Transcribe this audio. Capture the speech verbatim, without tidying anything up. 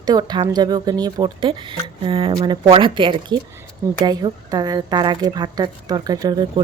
ওর ঠাম যাবে ওকে নিয়ে পড়তে, মানে পড়াতে আর কি। যাই হোক, তার আগে ভাতটা তরকারি টরকারি করে।